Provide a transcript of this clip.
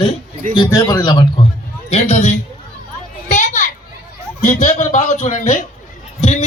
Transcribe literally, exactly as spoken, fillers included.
ఈ పేపర్ ఇలా పట్టుకో. ఏంటది? పేపర్. ఈ పేపర్ బాగా చూడండి. దీన్ని.